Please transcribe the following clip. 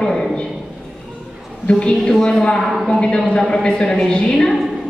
ProERD. Do quinto ano A, convidamos a professora Regina.